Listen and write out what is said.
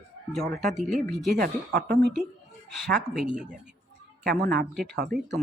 জলটা দিলে ভিজে যাবে, অটোমেটিক শাক বেরিয়ে যাবে। কেমন আপডেট হবে।